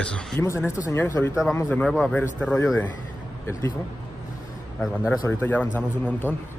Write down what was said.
Seguimos en esto, señores. Ahorita vamos de nuevo a ver este rollo de el tifo. Las banderas ahorita ya avanzamos un montón.